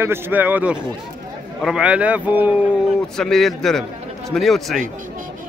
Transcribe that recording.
باش تباعوا هادو الخوت 4900 ديال الدرهم، 98.